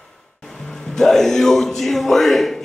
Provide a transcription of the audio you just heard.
Да люди вы!